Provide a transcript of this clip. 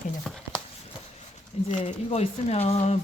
개념. 이제 이거 있으면.